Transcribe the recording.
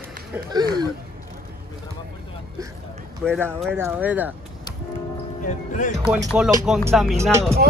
Buena, buena, buena. Dejó el colo contaminado.